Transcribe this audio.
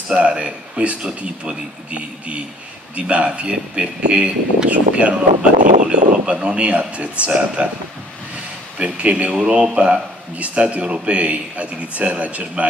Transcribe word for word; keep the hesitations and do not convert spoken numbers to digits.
Questo tipo di, di, di, di mafie, perché sul piano normativo l'Europa non è attrezzata, perché l'Europa, gli Stati europei, ad iniziare dalla Germania,